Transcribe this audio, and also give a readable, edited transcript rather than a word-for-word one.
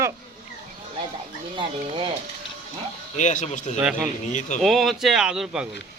থাকবি না রে। এই আসে বসতে তো এখন নিয়ে যেতে হবে। ও হচ্ছে আদর পাগল।